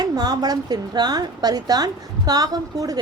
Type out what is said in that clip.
மாம்பழம் தின்றான் பறித்தான், காகம் கூடு.